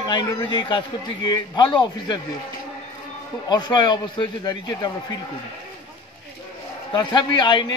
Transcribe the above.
আইন অনুযায়ী কাজ করতে গিয়ে ভালো অফিসারদের খুব অসহায় অবস্থা হয়েছে দাঁড়িয়েছে, এটা আমরা ফিল করি। তথাপি আইনে।